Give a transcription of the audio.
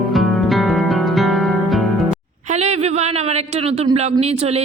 Hello everyone, আমার একটা নতুন ব্লগ নিয়ে চলে।